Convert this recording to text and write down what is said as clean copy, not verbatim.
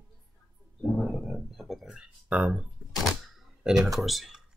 How about that? How about that? And then of course,